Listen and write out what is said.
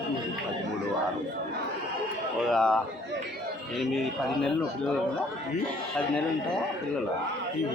13 6, ఒక 8-10 నెలలు పిల్లలు కదా? 10 నెలలు ఉంటాయా పిల్లలు?